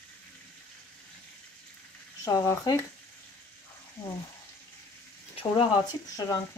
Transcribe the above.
Շաղախեք չորահացի փշրանքներ։